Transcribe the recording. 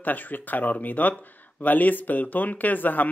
تشویق قرار می‌داد و لیز پلتون که.